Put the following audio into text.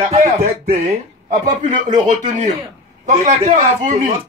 At the third day, n'a pas pu le retenir. Donc la terre l'a vomi.